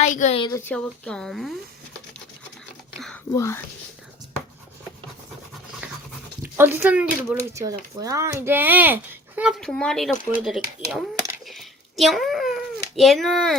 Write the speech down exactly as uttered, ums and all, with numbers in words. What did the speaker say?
아, 이거 얘도 지워볼게요. 와. 어디 있었는지도 모르게 지워졌고요. 이제 홍합 두 마리를 보여드릴게요. 띠용! 얘는.